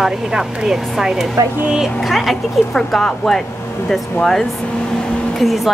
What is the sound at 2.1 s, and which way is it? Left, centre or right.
A woman's voice, centre.